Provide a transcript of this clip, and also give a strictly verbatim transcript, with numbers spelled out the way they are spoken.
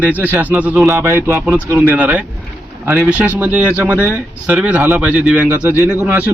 द्यायचं. शासनाचा जो लाभ आहे तो आपणच करून देणार आहे. आणि विशेष म्हणजे याच्यामध्ये सर्वे झाला पाहिजे दिव्यांगाचा, जेणेकरून असे.